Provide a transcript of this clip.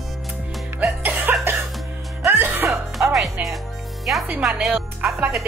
All right, now, y'all see my nails. I feel like a